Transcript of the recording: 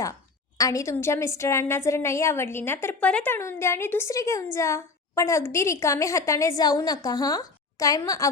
आणि तुमच्या मिस्टरांना जर नाही आवडली ना तर परत आणून द्या आणि दुसरी घेऊन जा, पण अगदी रिकामे हाताने जाऊ नका. हां, काय मग.